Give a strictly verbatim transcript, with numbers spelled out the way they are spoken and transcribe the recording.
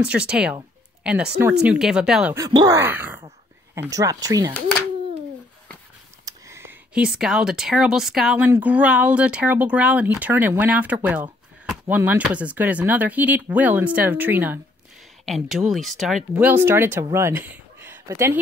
Monster's tail, and the Snort Snoot gave a bellow and dropped Trina. He scowled a terrible scowl and growled a terrible growl, and he turned and went after Will. One lunch was as good as another. He'd eat Will instead of Trina. And duly started, Will started to run. But then he